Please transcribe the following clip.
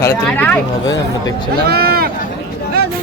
3.5 কোটি হবে আমরা দেখছিলাম।